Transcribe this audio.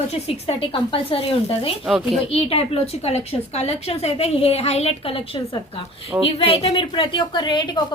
వచ్చి 630 కంపల్సరీ ఉంటది. ఇగో ఈ టైప్ లో వచ్చి కలెక్షన్స్ అయితే హైలైట్ కలెక్షన్స్ అక్క. ఇవి అయితే మీరు ప్రతి ఒక్క రేట్ కి ఒక.